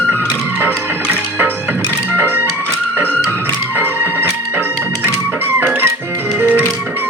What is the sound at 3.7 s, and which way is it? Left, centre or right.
Music, right.